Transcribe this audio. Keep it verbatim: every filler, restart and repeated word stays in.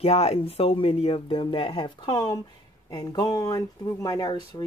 Gotten so many of them that have come and gone through my nursery.